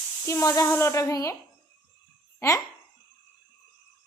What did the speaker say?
কি মজা হলো ওটা ভেঙে? হ্যাঁ।